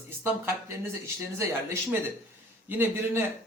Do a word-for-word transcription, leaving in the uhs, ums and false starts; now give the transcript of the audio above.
İslam kalplerinize, içlerinize yerleşmedi. Yine birine